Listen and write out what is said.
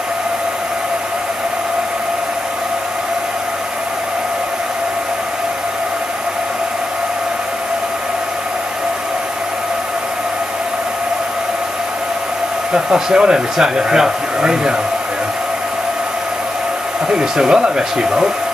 I pass it on every time you have to lay down. Yeah. I think they've still got that rescue boat.